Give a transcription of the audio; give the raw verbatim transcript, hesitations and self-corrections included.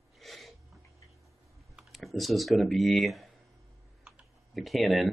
This is gonna be the cannon.